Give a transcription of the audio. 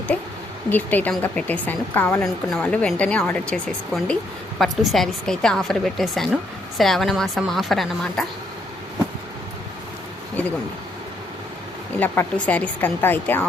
అయితే గిఫ్ట్ ఐటమ్గా పెట్టేశాను. కావాలనుకున్న వాళ్ళు వెంటనే ఆర్డర్ చేసేసుకోండి. పట్టు శారీస్కి అయితే ఆఫర్ పెట్టేశాను. శ్రావణ మాసం ఆఫర్ అన్నమాట. ఇదిగోండి, ఇలా పట్టు శారీస్కి అంతా అయితే.